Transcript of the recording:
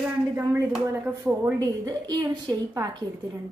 അതുകൊണ്ട് നമ്മൾ ഇതുപോലൊക്കെ ഫോൾഡ് ചെയ്ത് ഈ ഒരു ഷേപ്പ് ആക്കി എടുത്തിട്ടുണ്ട്.